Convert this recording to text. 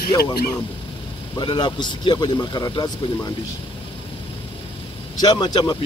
Wa mambo badala ya kusikia kwenye makaratasi, kwenye maandishi. Chama cha Mapinduzi.